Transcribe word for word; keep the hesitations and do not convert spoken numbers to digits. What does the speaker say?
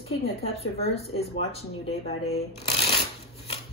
King of Cups reverse is watching you day by day.